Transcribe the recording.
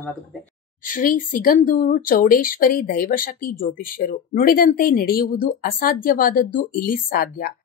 ಶ್ರೀ ಸಿಗಂದೂರು ಚೌಡೇಶ್ವರಿ ದೈವಶಕ್ತಿ ಜ್ಯೋತಿಷ್ಯರು ನುಡಿದಂತೆ ನಡೆಯುವುದು ಅಸಾಧ್ಯವಾದದ್ದು ಇಲ್ಲಿ ಸಾಧ್ಯ.